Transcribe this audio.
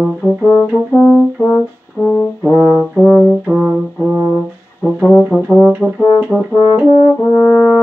(no speech)